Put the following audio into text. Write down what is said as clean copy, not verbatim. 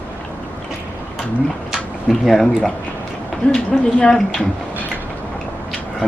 มันเหี่ยลงอีกเหรอ มันสิเหี่ย